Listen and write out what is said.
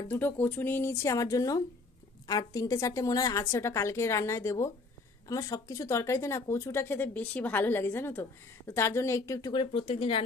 দুটো কচু নিয়ে নিয়েছি আমার জন্য, আর তিনটে চারটে মনে হয় আছে, ওটা কালকে রান্নায় দেবো। আমার সব কিছু তরকারিতে না কচুটা খেতে বেশি ভালো লাগে জানো তো, তো তার জন্য একটু একটু করে প্রত্যেকদিন রান্না।